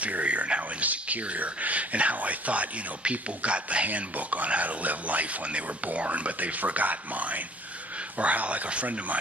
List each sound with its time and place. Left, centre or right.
0.0 s speech: right